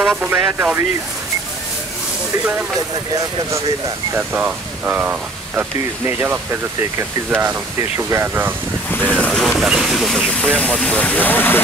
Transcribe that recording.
Alapba mehet-e a víz? Tehát a tűz 4 alapvezetéke 13 C-sugárral, az oltás tűzoltása folyamatban, illetve.